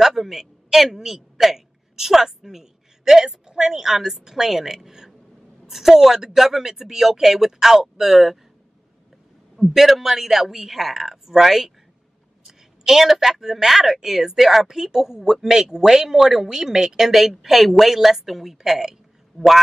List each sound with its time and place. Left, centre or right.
0.0 s a woman's voice: centre
9.6 s a man's voice: centre